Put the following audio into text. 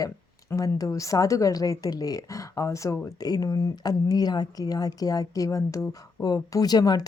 ಒಂದು ಸಾಧುಗಳ ರೀತಿಲಿ ಸೊ ಏನು ಅದು ನೀರು ಹಾಕಿ ಹಾಕಿ ಹಾಕಿ ಒಂದು ಪೂಜೆ ಮಾಡ್ತಾ.